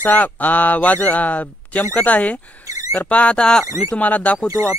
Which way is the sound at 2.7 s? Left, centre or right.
Right.